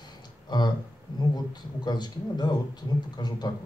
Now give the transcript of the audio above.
Ну вот указочки нет, да, вот, ну, покажу так.